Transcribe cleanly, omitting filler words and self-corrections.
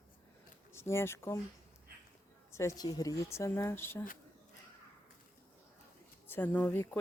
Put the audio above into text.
Сніжком. Це тігріця наша. Це нові.